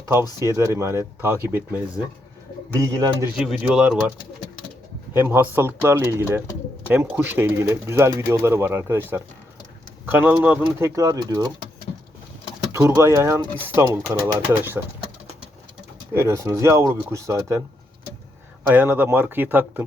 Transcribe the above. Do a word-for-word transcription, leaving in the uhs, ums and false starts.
Tavsiye ederim yani takip etmenizi. Bilgilendirici videolar var. Hem hastalıklarla ilgili hem kuşla ilgili güzel videoları var arkadaşlar. Kanalın adını tekrar ediyorum. Turgay Ayhan İstanbul kanalı arkadaşlar. Görüyorsunuz, yavru bir kuş zaten. Ayağına da markayı taktım.